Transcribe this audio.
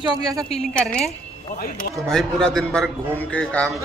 चौक जैसा फीलिंग कर रहे हैं। तो भाई पूरा दिन भर घूम के काम।